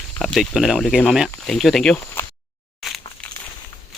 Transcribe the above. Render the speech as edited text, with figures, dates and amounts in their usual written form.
Update ko na lang ulit kayo mamaya. Thank you, thank you.